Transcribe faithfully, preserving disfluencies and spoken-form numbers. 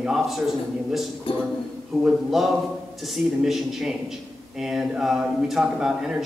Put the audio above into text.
The officers and in the enlisted corps who would love to see the mission change. And uh, we talk about energy.